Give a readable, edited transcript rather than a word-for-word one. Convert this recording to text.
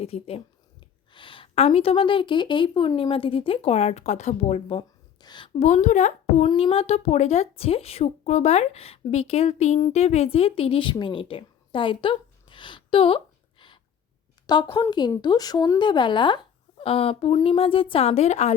তিথিতে। আমি তোমাদেরকে এই পূর্ণিমা তিথিতে করার কথা বলবো। বন্ধুরা, পূর্ণিমা তো পড়ে যাচ্ছে শুক্রবার বিকেল 3টে বেজে 30 মিনিটে, তাই তো? তো তখন কিন্তু সন্ধেবেলা পূর্ণিমা যে চাঁদের আলো।